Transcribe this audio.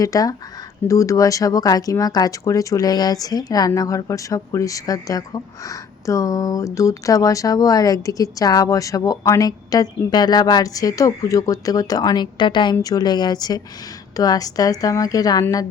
এটা দুধ বসাবো, কাকিমা কাজ করে চলে গেছে, রান্নাঘর পর সব পরিষ্কার দেখো। তো দুধটা বসাবো আর একদিকে চা বসাবো। অনেকটা বেলা বাড়ছে তো, পুজো করতে করতে অনেকটা টাইম চলে গেছে। তো আস্তে আস্তে আমাকে রান্নার।